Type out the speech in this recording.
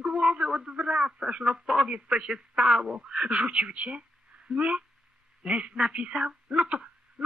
Głowę odwracasz, no powiedz, co się stało. Rzucił cię? Nie? List napisał? No to.